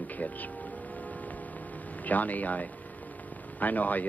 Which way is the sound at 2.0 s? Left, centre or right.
Left.